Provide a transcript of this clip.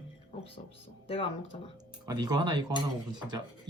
없어 없어. 내가 안 먹잖아. 아니, 이거 하나 이거 하나 먹으면 진짜.